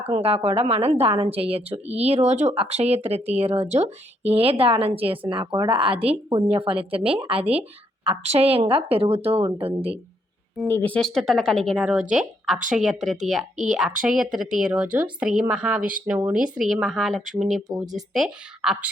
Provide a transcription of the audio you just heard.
రకంగా కూడా మనం దానం చేయొచ్చు. ఈరోజు అక్షయ తృతీయ రోజు ఏ దానం చేసినా కూడా అది పుణ్య ఫలితమే, అది అక్షయంగా పెరుగుతూ ఉంటుంది. ఇన్ని విశిష్టతలు కలిగిన రోజే అక్షయ తృతీయ. ఈ అక్షయ తృతీయ రోజు శ్రీ మహావిష్ణువుని, శ్రీ మహాలక్ష్మిని పూజిస్తే.